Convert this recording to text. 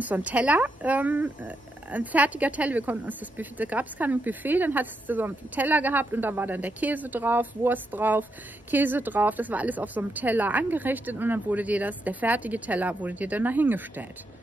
So ein Teller, ein fertiger Teller, wir konnten uns das Buffet, da gab es kein Buffet, dann hattest du so einen Teller gehabt und da war dann der Käse drauf, Wurst drauf, Käse drauf, das war alles auf so einem Teller angerichtet und dann wurde dir das, der fertige Teller wurde dir dann dahingestellt.